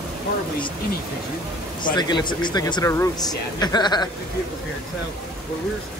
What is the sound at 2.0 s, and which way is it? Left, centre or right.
Speech, centre.